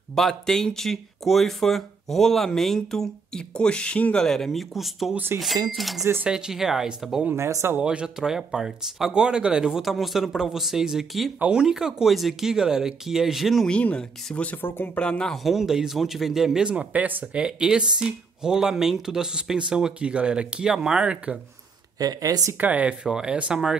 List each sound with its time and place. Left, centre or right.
0.1 s speech: centre
4.2 s speech: centre
6.2 s speech: centre
9.7 s speech: centre
13.9 s speech: left
15.3 s speech: centre
16.6 s speech: right
22.6 s speech: right
23.0 s speech: centre
23.3 s speech: right